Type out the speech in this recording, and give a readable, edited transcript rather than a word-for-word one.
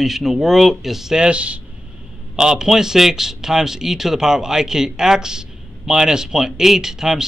Dimensional world is this 0.6 times e to the power of ikx minus 0.8 times